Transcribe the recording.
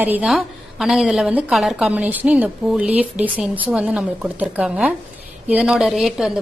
தான். ஆனால் இதில் வந்து கலர் காம்பினேஷன் இந்த பூ லீஃப் டிசைன்ஸும் வந்து நம்மளுக்கு கொடுத்துருக்காங்க. இதனோட ரேட் வந்து.